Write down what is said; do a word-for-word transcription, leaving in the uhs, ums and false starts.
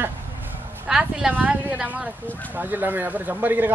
காசு இல்லாம தான் வீடு கட்டாம கிடக்கு. காசு இல்லாம அப்புறம் சம்பாதிக்கிற.